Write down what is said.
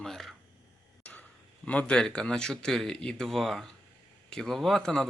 Моделька на 4,2 кВт на